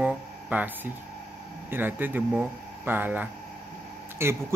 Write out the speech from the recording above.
Mort par-ci et la tête de mort par-là. Et beaucoup.